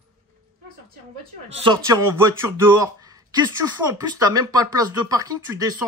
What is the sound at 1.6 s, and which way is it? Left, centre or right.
Speech, centre.